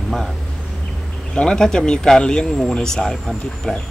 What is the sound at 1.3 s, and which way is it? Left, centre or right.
Speech, centre.